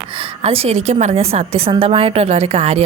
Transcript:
അത് ശരിക്കും പറഞ്ഞാൽ സത്യസന്ധമായിട്ടുള്ളൊരു കാര്യം.